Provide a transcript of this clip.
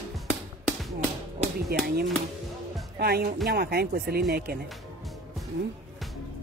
Obi dị anyị mma. Ọ anyị nyanwa ka anyị kwesịrị ị na-ekene.